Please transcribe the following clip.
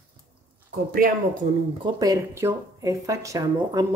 Copriamo con un coperchio e facciamo.